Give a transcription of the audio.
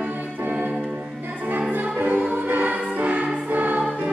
Das kannst auch du, das kannst auch.